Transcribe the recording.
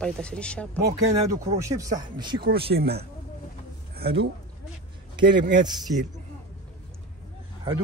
بيضة ثاني شابه. Bon كاين هادو كروشي بصح ماشي crochet main، هادو كاين اللي بغي هاد ال style. هادو.